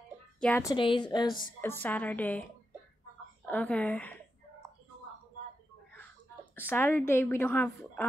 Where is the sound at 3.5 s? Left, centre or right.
Centre.